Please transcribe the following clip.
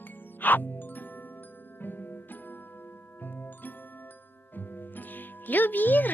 Любі.